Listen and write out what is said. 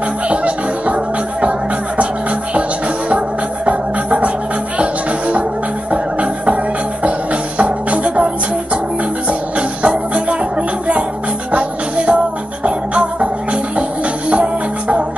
All the bodies sway to music, over the lightning glance. I would give it all and all, maybe you could be the answer.